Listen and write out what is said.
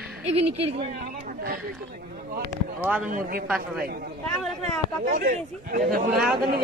ये भी निकल गया। और मुर्गी फंस रही।